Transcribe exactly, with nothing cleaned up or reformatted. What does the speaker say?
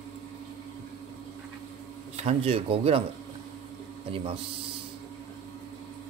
さんじゅうごグラムあります。